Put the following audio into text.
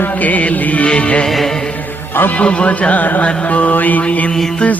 के लिए है, अब वजह न कोई इंतजार।